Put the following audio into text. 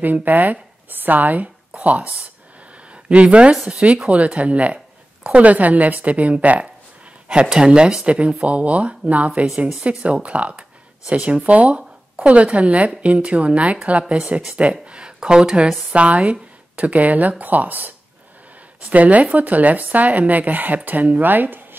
Back, side, cross. Reverse three-quarter turn left, quarter turn left stepping back, half turn left stepping forward, now facing 6 o'clock. Section 4, quarter turn left into a 9 o'clock basic step, quarter side, together cross. Step left foot to left side and make a half turn right.